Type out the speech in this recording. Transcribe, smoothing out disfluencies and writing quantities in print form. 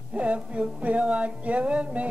If you feel like giving me.